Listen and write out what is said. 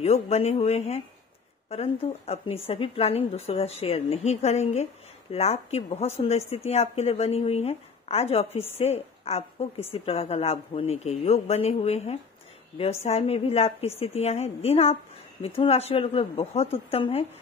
योग बने हुए हैं, परंतु अपनी सभी प्लानिंग दूसरों का शेयर नहीं करेंगे। लाभ की बहुत सुंदर स्थितियां आपके लिए बनी हुई हैं। आज ऑफिस से आपको किसी प्रकार का लाभ होने के योग बने हुए हैं। व्यवसाय में भी लाभ की स्थितियां हैं। दिन आप मिथुन राशि वालों के लिए बहुत उत्तम है।